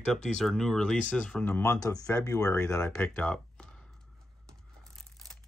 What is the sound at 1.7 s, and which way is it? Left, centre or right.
Speech, left.